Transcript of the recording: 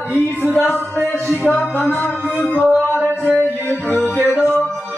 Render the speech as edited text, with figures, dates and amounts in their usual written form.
いつだって仕方なく壊れてゆくけど。